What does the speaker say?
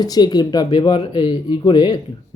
এই ক্রিমটা ব্যবহার করে।